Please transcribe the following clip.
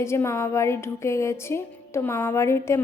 এই যে মামা বাড়ি ঢুকে গেছি। তো মামা বাড়িতে।